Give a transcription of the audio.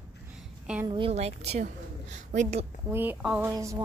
And we always want.